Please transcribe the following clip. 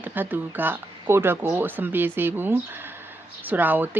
တစ်ဖက်သူကကိုယ့်အတွက်ကိုအဆင်ပြေစေဘူးဆိုတာကိုသိ။